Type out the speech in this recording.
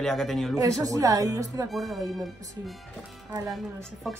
Pelea que ha tenido Luffy. Eso sí, ahí yo estoy de acuerdo. Sí. Ala, no lo sé. Fox.